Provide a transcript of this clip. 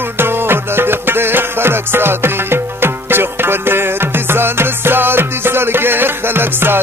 نه د خدای خلک ساتي، چې خپل د ځان ساتي زړګی خلک ساتي.